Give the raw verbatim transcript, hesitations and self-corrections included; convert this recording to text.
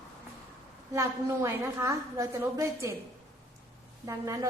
หลักหน่วยนะคะ เราจะลบด้วย เจ็ด ดังนั้นเรา